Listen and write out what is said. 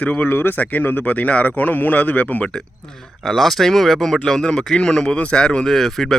Tiruvallur, second வந்து பார்த்தீங்கன்னா அரக்கோணம், மூணாவது வேப்பம்பட்டு. லாஸ்ட் டைமும் வேப்பம்பட்டில் வந்து நம்ம க்ளீன் பண்ணும்போதும் சார் வந்து ஃபீட்பேக்.